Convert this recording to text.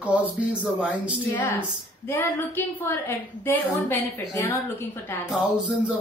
Cosbys, the Weinsteins. Yeah. They are looking for their own benefit. They are not looking for talent. Thousands of